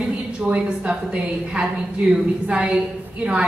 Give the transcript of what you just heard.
Really enjoyed the stuff that they had me do because I